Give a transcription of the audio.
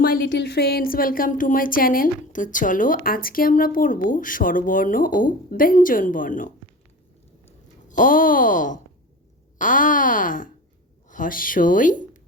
My little friends, welcome to my channel. তো চলো আজকে আমরা পড়ব স্বরবর্ণ ও ব্যঞ্জনবর্ণ। অ, আ, হর্ষই।